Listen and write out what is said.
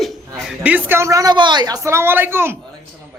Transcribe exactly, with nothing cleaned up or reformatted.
Discount Rana ভাই, আসসালামু আলাইকুম। ওয়ালাইকুম সালাম।